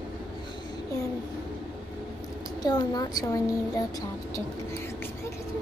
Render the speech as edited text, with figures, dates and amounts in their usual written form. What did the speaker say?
And still not showing you the chapstick because my cousin.